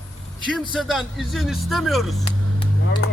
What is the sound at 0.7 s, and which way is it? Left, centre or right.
Speech, centre.